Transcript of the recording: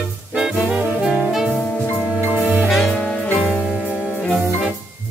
(no speech)